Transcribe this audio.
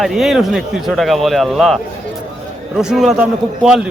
আর এই রসুন 3100 টাকা বলে আল্লাহ। রসুনগুলো তো আপনি খুব কোয়ালিটি।